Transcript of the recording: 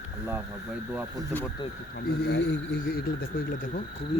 আল্লাহু আকবার। এই দোয়া পড়তে পড়তে একটু সামনে যাই। এগুলো দেখো, এগুলো দেখো, খুবই।